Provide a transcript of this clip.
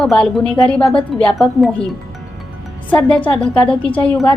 बालगुन्हेगारीबाबत व्यापक मोहीम. सध्याच्या धकाधकीच्या युगात.